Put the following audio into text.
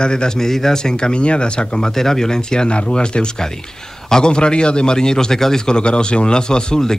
Das medidas encamiñadas a combater a violencia nas rúas de Euskadi. A Confraría de Mariñeiros de Cádiz colocará un lazo azul de